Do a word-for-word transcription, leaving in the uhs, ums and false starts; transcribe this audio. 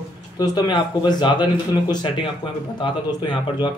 दोस्तों मैं आपको बस ज़्यादा नहीं दोस्तों मैं कुछ सेटिंग आपको यहाँ पे बताता हूँ। दोस्तों यहाँ पर जो आप।